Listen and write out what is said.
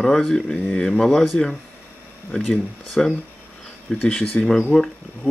Малайзия, 1 сен, 2007 год.